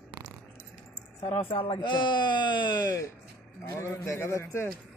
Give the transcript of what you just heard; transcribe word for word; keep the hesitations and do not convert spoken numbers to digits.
Sir হচ্ছে আর লাগছে। আমাদের দেখা যাচ্ছে।